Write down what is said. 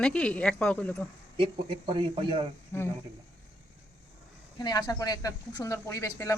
নাকি এক পাও কইলো তো? এক এক পারে পাইয়া। এখানে আসার পরে একটা খুব সুন্দর পরিবেশ পেলাম।